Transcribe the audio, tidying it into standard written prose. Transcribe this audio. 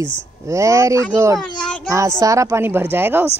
Very good. हाँ, सारा पानी भर जाएगा उस।